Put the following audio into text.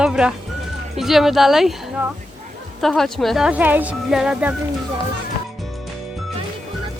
Dobra, idziemy dalej? No. To chodźmy. Do rzeźb, do lodowych rzeźb.